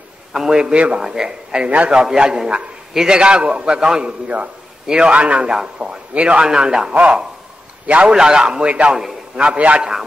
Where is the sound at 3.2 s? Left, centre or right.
Right.